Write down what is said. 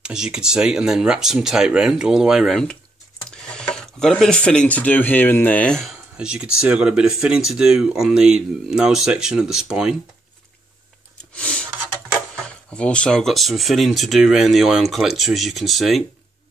As you can see, and then wrap some tape round, all the way round. I've got a bit of filling to do here and there. As you can see, I've got a bit of filling to do on the nose section of the spine. I've also got some filling to do round the ion collector, as you can see.